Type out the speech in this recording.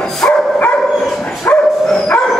(no speech)